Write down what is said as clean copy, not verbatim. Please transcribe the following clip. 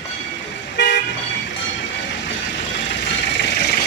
(no speech)